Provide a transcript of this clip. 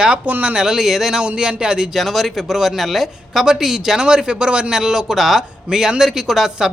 Gap ఉన్న నెలలు ఏదైనా ఉంది అంటే అది జనవరి, ఫిబ్రవరి నెలలే. కాబట్టి ఈ జనవరి, ఫిబ్రవరి నెలలో కూడా మీ అందరికీ కూడా.